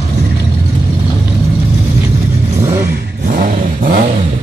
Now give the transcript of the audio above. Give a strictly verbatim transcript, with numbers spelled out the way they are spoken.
(no speech)